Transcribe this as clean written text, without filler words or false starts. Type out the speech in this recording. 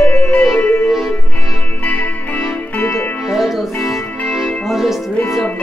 To the battles on the streets of.